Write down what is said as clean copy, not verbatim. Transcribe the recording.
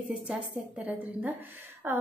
Cases ಜಾಸ್ತಿ ಆಗ್ತಾ ಇರೋದ್ರಿಂದ.